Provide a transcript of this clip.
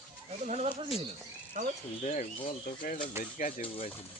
একদম hand over করে দিয়েছিল। দেখ বল, তোকে এটা ভেটকাছে বলছিল।